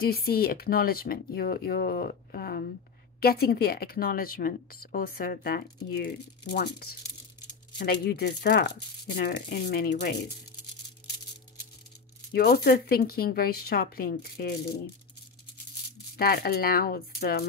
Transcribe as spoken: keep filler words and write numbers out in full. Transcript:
Do see acknowledgement. You're, you're um, getting the acknowledgement also that you want and that you deserve, you know, in many ways. You're also thinking very sharply and clearly. That allows the